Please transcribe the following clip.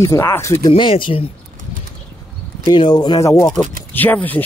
From Oxford to Mansion, you know, and as I walk up Jefferson